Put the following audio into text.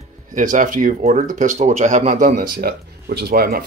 is after you've ordered the pistol, which I have not done this yet, which is why I'm not